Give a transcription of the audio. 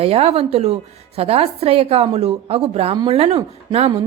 దయావంతులు, సదాశ్రయకాములు అగు బ్రాహ్మణులను నా ముందు.